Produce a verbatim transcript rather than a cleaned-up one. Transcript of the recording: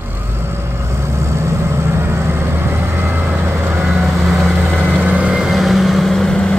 (no speech)